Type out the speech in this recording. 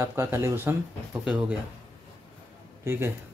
आपका calibration okay हो गया, ठीक है।